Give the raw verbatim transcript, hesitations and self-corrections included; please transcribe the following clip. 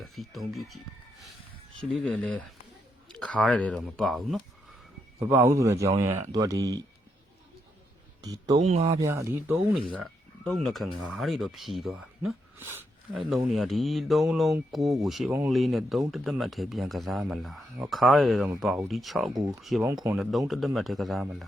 စီသုံးပြုကြည့်ရှစ်လေးတယ်လဲခါရတယ်တော့မပါဘူးနော်မပါဘူးဆိုတဲ့အကြောင်းရင်းသူကဒီဒီသုံး ငါးပြားဒီသုံးတွေကသုံးနှစ်ခငါးတွေတော့ဖြီသွားပြီနော်အဲသုံးတွေကဒီသုံးလုံးကိုးကိုရှေ့ပေါင်းလေးနဲ့သုံးတက်တက်မှတ်ထဲပြန်ကစားမလားခါရတယ်တော့မပါဘူးဒီခြောက်ကိုရှေ့ပေါင်းခွန်နဲ့သုံးတက်တက်မှတ်ထဲကစားမလား။